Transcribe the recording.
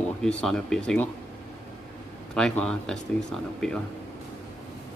我去38先咯，try 看 testing 38啦。